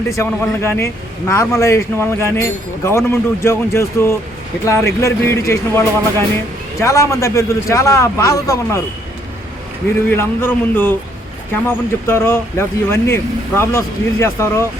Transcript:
27 వలన కానీ, నార్మలైజేషన్ వలన కానీ, గవర్నమెంట్ ఉద్యోగం చేస్తూ ఇట్లా రెగ్యులర్ బీఈడి చేసిన వాళ్ళ వల్ల కానీ చాలామంది అభ్యర్థులు చాలా బాధతో ఉన్నారు. మీరు వీళ్ళందరూ ముందు క్షమాపణ చెప్తారో లేకపోతే ఇవన్నీ ప్రాబ్లమ్స్ క్లియర్ చేస్తారో.